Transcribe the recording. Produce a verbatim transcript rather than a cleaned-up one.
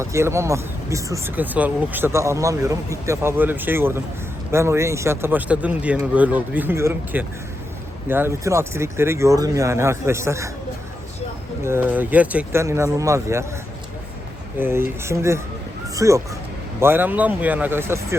Diyelim ama bir su sıkıntısı var Ulukışla'da, anlamıyorum. İlk defa böyle bir şey gördüm. Ben oraya inşaata başladım diye mi böyle oldu bilmiyorum ki. Yani bütün aksilikleri gördüm yani arkadaşlar. Ee, gerçekten inanılmaz ya. Ee, şimdi su yok. Bayramdan bu yana arkadaşlar su yok.